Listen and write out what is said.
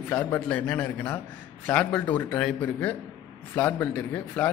Flat பெல்ட்டில் என்னென்ன இருக்குன்னா, flat belt ஒரு டைப் இருக்குது, ஃப்ளாட் பெல்ட் இருக்குது. ஃப்ளாட்.